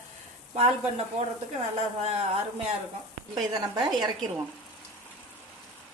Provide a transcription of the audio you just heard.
பால் பண்ண போடுறதுக்கு நல்லா அருமையாக இருக்கும். இப்போ இதை நம்ம இறக்கிடுவோம்.